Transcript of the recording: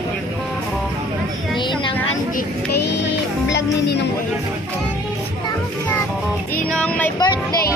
Ninang Angie. Kay vlog ni Ninong Leo. Sino ang may birthday?